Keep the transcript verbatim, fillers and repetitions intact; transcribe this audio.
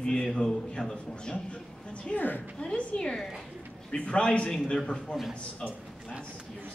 Viejo, California. That's here. That is here. Reprising their performance of last year's.